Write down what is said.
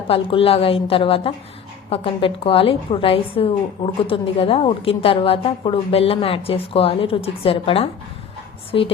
పలుకుల్లాగా అయిన తర్వాత పక్కన పెట్టుకోవాలి. ఇప్పుడు రైస్ ఉడుకుతుంది కదా, ఉడికిన తర్వాత ఇప్పుడు బెల్లం యాడ్ చేసుకోవాలి రుచికి సరిపడా. స్వీట్.